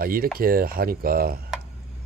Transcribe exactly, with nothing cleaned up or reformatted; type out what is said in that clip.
이렇게 하니까.